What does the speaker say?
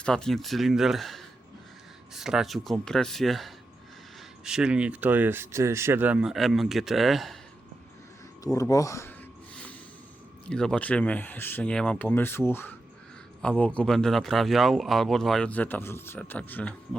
Ostatni cylinder stracił kompresję. Silnik to jest 7 MGTE turbo. I zobaczymy, jeszcze nie mam pomysłu. Albo go będę naprawiał, albo 2JZ wrzucę. Także no.